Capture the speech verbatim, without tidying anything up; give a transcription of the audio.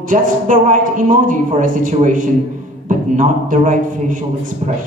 Just the right emoji for a situation, but not the right facial expression.